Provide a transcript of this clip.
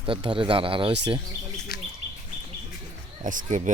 তার ধারে দাঁড়া রয়েছে আজকে।